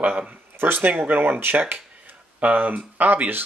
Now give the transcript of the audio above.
First thing we're going to want to check, obviously,